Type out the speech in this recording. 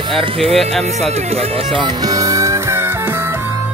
RDW M120.